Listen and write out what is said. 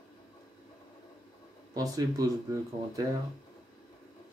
Pensez, pouce bleu, commentaire.